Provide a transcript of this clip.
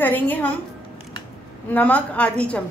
करेंगे हम नमक आधी चमची।